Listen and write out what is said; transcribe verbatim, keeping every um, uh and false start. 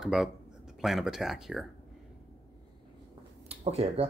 About the plan of attack here. Okay, I've got